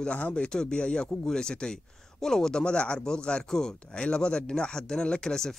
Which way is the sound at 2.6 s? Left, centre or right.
Left.